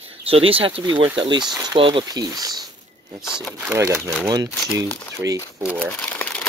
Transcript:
So these have to be worth at least 12 a piece. Let's see. What do I got here? 1, 2, 3, 4.